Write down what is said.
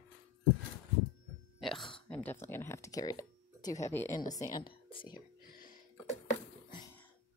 Ugh, I'm definitely going to have to carry it too heavy in the sand. Let's see here.